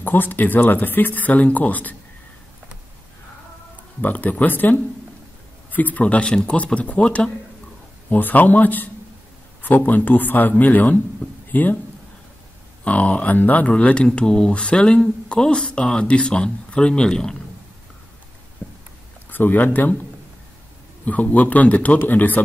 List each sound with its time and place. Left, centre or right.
0.0 s speech: left
4.0 s speech: left
6.2 s speech: centre
6.5 s speech: left
8.1 s speech: left
12.8 s speech: left
18.6 s a sound: left
19.3 s speech: left
21.0 s speech: left